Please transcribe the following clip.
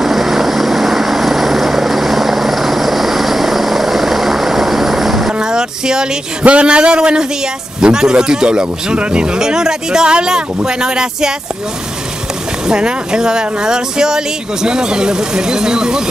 Gobernador Scioli. Gobernador, buenos días. De un ratito hablamos. En un ratito habla. Bueno, gracias. Bueno, el gobernador Scioli.